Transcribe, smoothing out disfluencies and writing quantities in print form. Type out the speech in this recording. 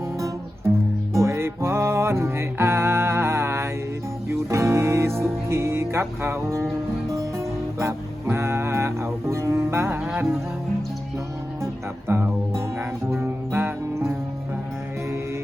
อวยพรให้อาย อยู่ดีสุขีกับเขา กลับมาเอาบุญบ้านเฮา น้องตับเต่างานบุญบั้งไฟ